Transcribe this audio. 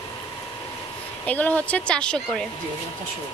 এগুলো হচ্ছে 400 করে। জি, এগুলো 400।